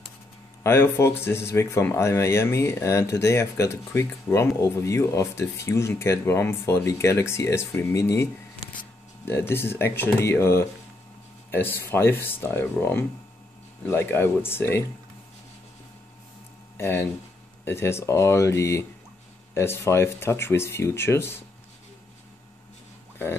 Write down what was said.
Hi folks, this is Rick from iMiami, and today I've got a quick ROM overview of the FusionCat ROM for the Galaxy S3 Mini. This is actually a S5 style ROM, like I would say, and it has all the S5 TouchWiz features. And